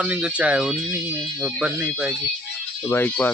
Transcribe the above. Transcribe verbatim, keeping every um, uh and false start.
Morning तो चाय होनी नहीं है, बन नहीं पाएगी। तो भाई पास।